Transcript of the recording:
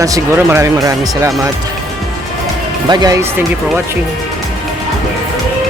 Siguro maraming maraming salamat. Bye guys, thank you for watching.